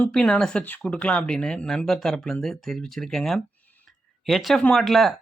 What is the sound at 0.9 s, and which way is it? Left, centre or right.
Speech, left.